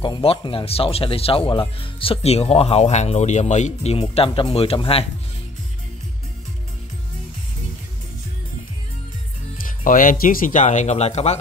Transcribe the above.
Con Bosch 1600 CD6 gọi là xuất diện hoa hậu hàng nội địa Mỹ, điện 100, 110, 120. Rồi em Chiến xin chào, hẹn gặp lại các bác.